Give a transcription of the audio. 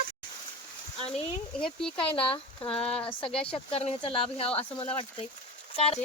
आणि हे पीक आहे ना, सगळ्या शेतकऱ्यांनी ह्याचा लाभ घ्यावा असं मला वाटतंय, कारण.